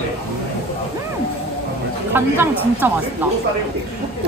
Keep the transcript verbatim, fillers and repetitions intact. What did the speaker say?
음! 간장 진짜 맛있다.